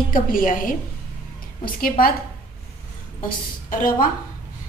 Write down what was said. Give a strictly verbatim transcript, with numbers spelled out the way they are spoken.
एक कप लिया है। उसके बाद रवा।